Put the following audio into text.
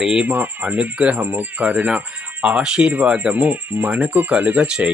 ప్రేమ, అనుగ్రహము, కరుణ, ఆశీర్వాదము మనకు కలుగ.